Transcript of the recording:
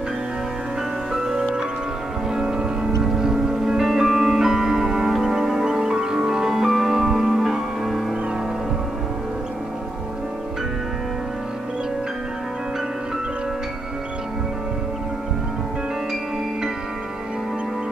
(no speech)